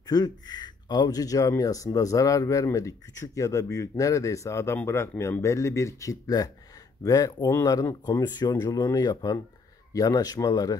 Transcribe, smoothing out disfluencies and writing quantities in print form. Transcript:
Türk avcı camiasında zarar vermedik küçük ya da büyük neredeyse adam bırakmayan belli bir kitle ve onların komisyonculuğunu yapan yanaşmaları.